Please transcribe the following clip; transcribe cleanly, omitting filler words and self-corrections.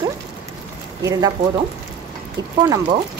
இருந்தால் போதும். இப்போ நம்ம